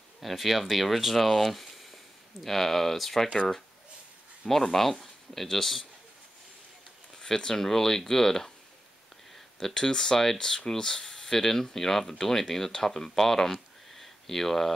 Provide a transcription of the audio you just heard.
And if you have the original Stryker motor mount, it just fits in really good. The two side screws fit in. You don't have to do anything. The top and bottom, you